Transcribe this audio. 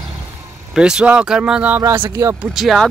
Pessoal, quero mandar um abraço aqui, ó, pro Thiago.